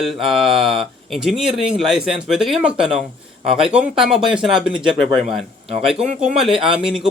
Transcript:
Engineering, license, pwede kayo magtanong. Okay, kung tama ba yung sinabi ni Jeffrey Berman. Okay, kung mali, aminin ko.